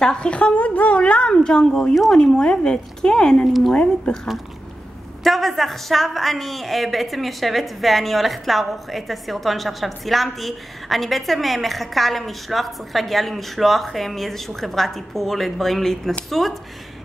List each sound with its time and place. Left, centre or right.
0.0 s a woman's voice: centre
5.2 s a woman's voice: centre